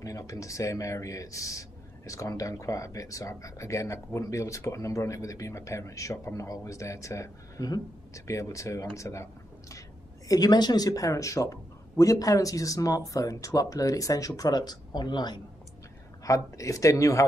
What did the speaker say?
Opening up in the same area, it's gone down quite a bit. So again, I wouldn't be able to put a number on it with it being my parents' shop. I'm not always there to be able to answer that. If you mentioned it's your parents' shop, would your parents use a smartphone to upload essential product online? If they knew how.